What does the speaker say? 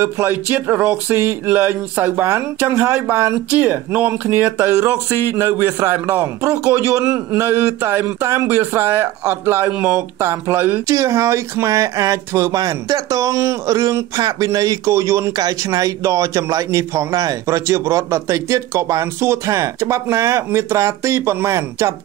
ផ្លូវជាតិរកស៊ីលែងសូវបាន ចឹងហើយបានជានាំគ្នាទៅរកស៊ីនៅវាលស្រែម្ដង ព្រោះគោយន្តនៅតែតាមវាលស្រែអត់ឡើងមកតាមផ្លូវ ជឿហើយខ្មែរអាចធ្វើបាន។ តកតងរឿងផាកពិន័យគោយន្តកែច្នៃដ៏ចម្លែកនេះផងដែរ ប្រជាពលរដ្ឋដទៃទៀតក៏បានសួរថា ច្បាប់ណាមាត្រាទីប៉ុន្មានចាប់